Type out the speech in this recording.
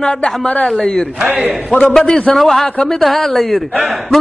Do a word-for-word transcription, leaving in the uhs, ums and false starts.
Dhex maraa la yidhi, qodobadiisana waxaa ka mid ahaa la yidhi.